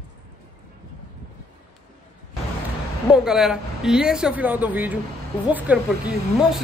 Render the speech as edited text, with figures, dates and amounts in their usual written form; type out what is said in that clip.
Bom, galera, e esse é o final do vídeo. Eu vou ficando por aqui. Não se